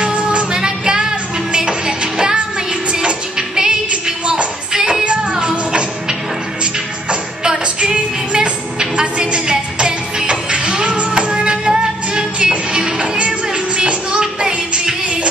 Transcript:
And I gotta admit that you got my attention, you're making me want to say oh. But the streets we miss, I save the last dance for you. And I love to keep you here with me, oh baby.